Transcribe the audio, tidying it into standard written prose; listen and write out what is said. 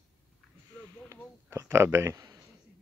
Então tá bem.